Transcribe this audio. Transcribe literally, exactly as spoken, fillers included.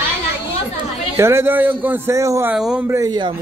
Yo les doy un consejo a hombres y a mujeres.